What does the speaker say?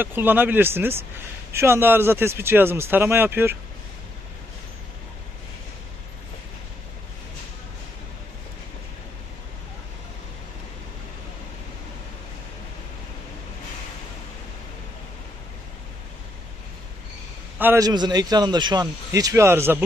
Kullanabilirsiniz. Şu anda arıza tespit cihazımız tarama yapıyor. Aracımızın ekranında şu an hiçbir arıza